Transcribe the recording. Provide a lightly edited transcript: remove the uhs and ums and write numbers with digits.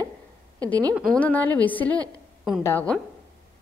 ഇതിന് 3-4 വിസിൽ ഉണ്ടാകും.